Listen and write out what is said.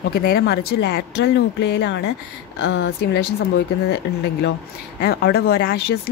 Okay, നേരെ മറിച്ച് lateral ന്യൂക്ലിയയിലാണ് stimulation സംഭവിക്കുന്നത് ഉണ്ടെങ്കിലോ, അവിടെ വൊറാഷ്യസ്.